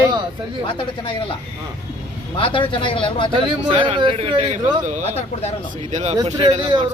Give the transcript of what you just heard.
ಮಾತಾಡೋ ಚೆನ್ನಾಗಿರಲ್ಲ, ಮಾತಾಡೋ ಚೆನ್ನಾಗಿರಲ್ಲ. ಯಾರು ಸಲೀಮು ಏನೋ ಹೆಸರು ಹೇಳಿದ್ರು. ಮಾತಾಡ್ಕೊಡ್ದು ಯಾರನ್ನು. ಇದೆಲ್ಲ ಹೆಸರು ಹೇಳಿ.